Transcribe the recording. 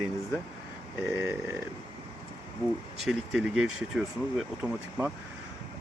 Bu çelik teli gevşetiyorsunuz ve otomatikman.